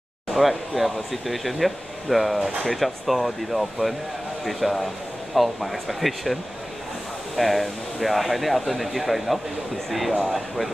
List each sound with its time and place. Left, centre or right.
0.3 s speech: centre
7.3 s speech: centre
10.1 s speech: centre